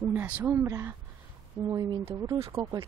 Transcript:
Una sombra, un movimiento brusco, cualquier